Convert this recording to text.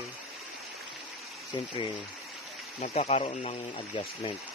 Siyempre, magkakaroon ng adjustment.